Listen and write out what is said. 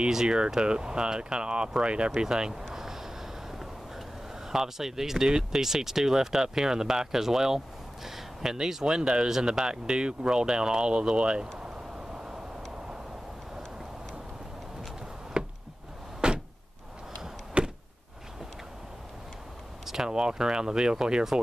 easier to kind of operate everything. Obviously these seats do lift up here in the back as well, and these windows in the back do roll down all of the way. Just kind of walking around the vehicle here for